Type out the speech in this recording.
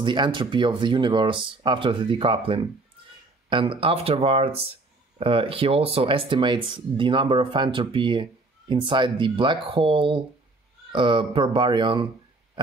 The entropy of the universe after the decoupling. And afterwards, he also estimates the number of entropy inside the black hole per baryon.